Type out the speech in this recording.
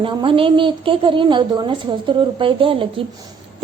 म्हणे मी इतके करीन, 2000 रुपये द्याल की.